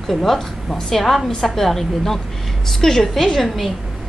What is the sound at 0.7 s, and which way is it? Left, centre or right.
Speech, centre.